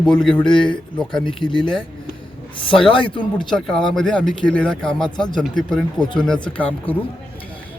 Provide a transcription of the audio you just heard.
बोलघेवडे लोकांनी केलेली आहे. सगळा इथून पुढच्या काळामध्ये आम्ही केलेल्या कामाचा जनतेपर्यंत पोहोचवण्याचं काम करू.